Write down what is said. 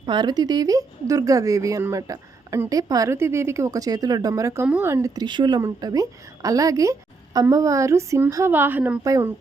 పార్వతీదేవి, దుర్గాదేవి అన్నమాట. అంటే పార్వతీదేవికి ఒక చేతిలో డమరకము అండ్ త్రిశూలం ఉంటుంది. అలాగే అమ్మవారు సింహవాహనంపై.